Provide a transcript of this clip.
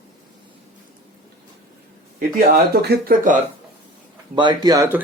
এটি আয়তক্ষেত্রাকার বা একটি।